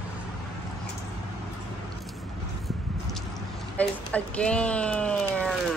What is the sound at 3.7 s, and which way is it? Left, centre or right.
Speech, centre.